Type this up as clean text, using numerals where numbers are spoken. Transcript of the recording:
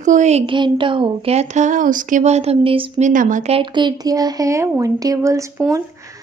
को 1 घंटा हो गया था। उसके बाद हमने इसमें नमक ऐड कर दिया है 1 टेबलस्पून।